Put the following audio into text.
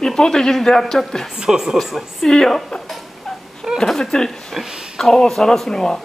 一方的に出会っちゃってる。そうそうそう。いいよ。別に顔をさらすのは。